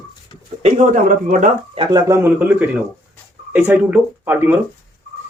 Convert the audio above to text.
তো এইভাবে আমরা পেপারটা একলা একলা মনে করলে কেটে নেবো। এই সাইড উল্টো পাল্টি মারো।